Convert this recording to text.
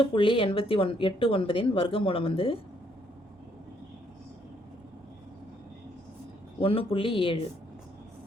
0.8189இன் வர்க்கமூலம் வந்து 1.7.